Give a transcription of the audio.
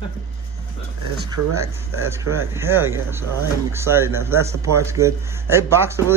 That's correct. That's correct. Hell yeah. So I am excited now. That's the part's good. Hey, box really.